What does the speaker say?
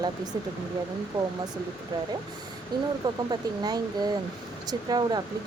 பேசிகிட்டு இருக்க முடியாதுன்னு கோவமாக சொல்லிட்டுறாரு. இன்னொரு பக்கம் பார்த்திங்கன்னா இங்கே சித்ராவோட.